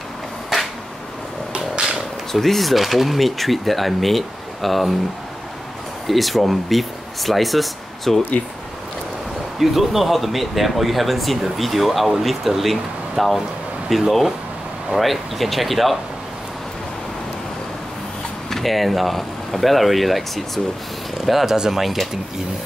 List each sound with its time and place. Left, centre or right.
0.5 s a sound: centre
2.3 s speech: centre
6.0 s speech: centre
9.6 s speech: centre
18.5 s speech: centre
21.8 s speech: centre